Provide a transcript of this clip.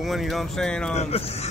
Winner, you know what I'm saying?